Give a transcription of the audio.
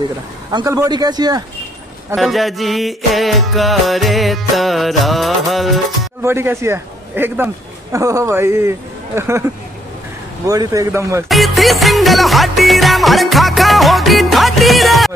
दिख रहा। Uncle body कैसी है? अंकल जी करे तरहल। बॉडी कैसी है? एकदम। ओ भाई बॉडी तो एकदम मस्त। थी सिंगल हड्डी रे मार खाखा होगी ठाडी रे।